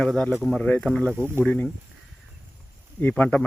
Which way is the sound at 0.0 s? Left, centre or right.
Centre.